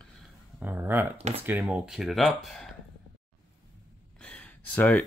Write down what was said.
All right, let's get him all kitted up. So